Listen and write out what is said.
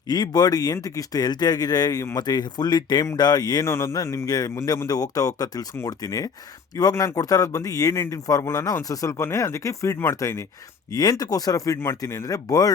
ಈ ಬರ್ಡ್ ಏಂತಕ್ಕೆ ಇಷ್ಟು ಹೆಲ್ತಿಯಾಗಿದೆ ಮತ್ತು ಫುಲ್ಲಿ ಟೇಮ್ಡಾ ಏನು ಅನ್ನೋದನ್ನ ನಿಮಗೆ ಮುಂದೆ ಮುಂದೆ ಹೋಗ್ತಾ ಹೋಗ್ತಾ ತಿಳ್ಸ್ಕೊಂಡು ಕೊಡ್ತೀನಿ. ಇವಾಗ ನಾನು ಕೊಡ್ತಾ ಇರೋದು ಬಂದು A19 ಫಾರ್ಮುಲಾನ ಒಂದು ಸ್ವಲ್ಪನೇ ಅದಕ್ಕೆ ಫೀಡ್ ಮಾಡ್ತಾಯಿದ್ದೀನಿ. ಏಂತಕ್ಕೋಸ್ಕರ ಫೀಡ್ ಮಾಡ್ತೀನಿ ಅಂದರೆ ಬರ್ಡ್.